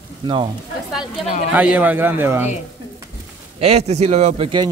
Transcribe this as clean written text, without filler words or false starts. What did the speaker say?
No. Ah, lleva el grande, va. Este sí lo veo pequeño.